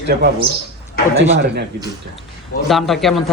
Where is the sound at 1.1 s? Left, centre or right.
Right.